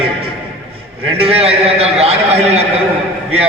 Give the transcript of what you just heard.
2500 రాని మహిళలందరూ.